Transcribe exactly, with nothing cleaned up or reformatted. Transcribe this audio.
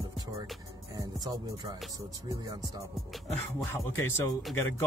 Of torque, and it's all-wheel drive, so it's really unstoppable. Wow, okay, so we got a